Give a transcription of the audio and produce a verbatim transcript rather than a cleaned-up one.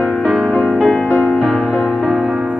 (no speech)